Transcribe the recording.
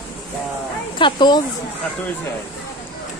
Tá 14. R$ 14.